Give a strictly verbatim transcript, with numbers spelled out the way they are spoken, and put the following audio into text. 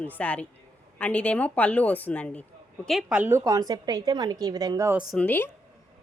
Sari. And ఇదేమో పళ్ళు వస్తుందండి. ఓకే, పళ్ళు కాన్సెప్ట్ అయితే మనకి ఈ విధంగా వస్తుంది.